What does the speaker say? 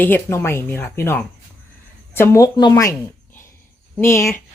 เฮ็ดหน่อไม้นี่ล่ะพี่น้อง จะหมกหน่อไม้ แหน่